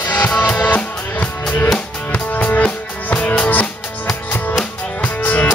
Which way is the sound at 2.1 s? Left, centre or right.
Left.